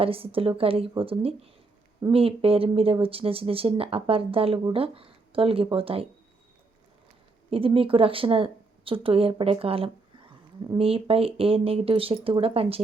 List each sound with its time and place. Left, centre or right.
0.0 s a woman's voice: right
7.5 s a woman's voice: right